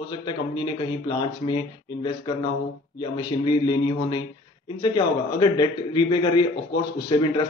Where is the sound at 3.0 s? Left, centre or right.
Centre.